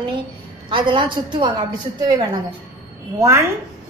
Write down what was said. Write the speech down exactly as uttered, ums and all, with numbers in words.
பண்ணி அதெல்லாம் சுற்றுவாங்க. அப்படி சுற்றவே வேணாங்க. ஒன்.